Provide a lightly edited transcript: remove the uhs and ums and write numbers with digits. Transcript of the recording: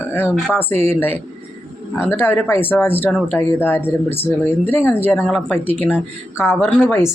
Pass ചെയ്യണ്ടേ? എന്നിട്ട് അവർ പൈസ വാങ്ങിച്ചിട്ടാണ് വിട്ടാക്കിയത്. ദാരിദ്ര്യം പിടിച്ചത്. എന്തിനാ ഇങ്ങനെ ജനങ്ങളെ പറ്റിക്കണത്? കവറിന് പൈസ.